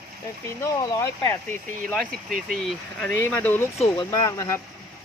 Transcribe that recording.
เป็นฟีโน่108 ซีซี110 ซีซีอันนี้มาดูลูกสูบกันบ้างนะครับ